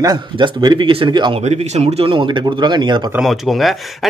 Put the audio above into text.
Just வெரிஃபிகேஷனுக்கு அவங்க verification முடிச்ச உடனே உங்ககிட்ட கொடுத்துருவாங்க. நீங்கள் அதை பத்திரமா வச்சுக்கோங்க.